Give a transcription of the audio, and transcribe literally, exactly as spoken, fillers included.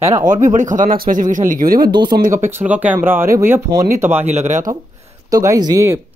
है ना। और भी बड़ी खतरनाक स्पेसिफिकेशन लिखी हुई थी भाई, दो सौ मेगापिक्सल का कैमरा, अरे भैया फोन नहीं तबाही लग रहा था। तो गाइज ये।